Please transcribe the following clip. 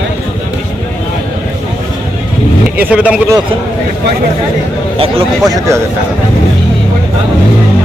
এসবের দাম কত যাচ্ছে? 1,65,000 টাকা।